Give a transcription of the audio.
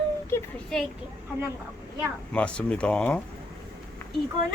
볼 수 있게 하는 거고요. 맞습니다. 이거는.